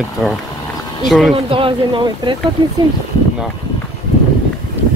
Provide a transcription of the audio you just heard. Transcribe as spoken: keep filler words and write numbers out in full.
Eto. I što nam dolaze novi pretplatnici. Da.